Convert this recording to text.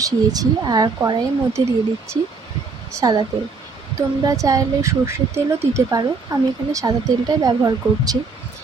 বসিয়েছি আর কড়াইয়ের মধ্যে দিয়ে দিচ্ছি সাদা তেল। তোমরা চাইলে সর্ষের তেলও দিতে পারো, আমি এখানে সাদা তেলটাই ব্যবহার করছি।